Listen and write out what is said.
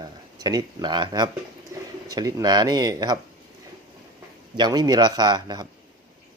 ชนิดหนานะครับ ชนิดหนานี่นะครับ ยังไม่มีราคานะครับ